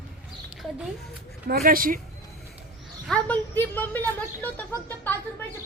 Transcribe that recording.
कधी? मगाशी. हा, मग ती मम्मीला म्हटलं होतं फक्त 5 रुपयाचे.